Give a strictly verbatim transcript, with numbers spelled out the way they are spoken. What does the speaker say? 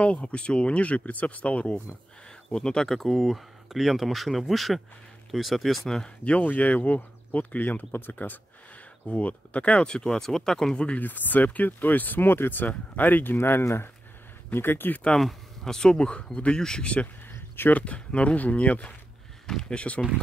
Опустил его ниже, и прицеп стал ровно. Вот, но так как у клиента машина выше, то и, соответственно, делал я его под клиента, под заказ. Вот такая вот ситуация. Вот так он выглядит в сцепке, то есть смотрится оригинально. Никаких там особых выдающихся черт наружу нет. Я сейчас вам покажу.